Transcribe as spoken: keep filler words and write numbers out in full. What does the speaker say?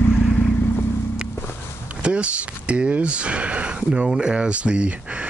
This is known as the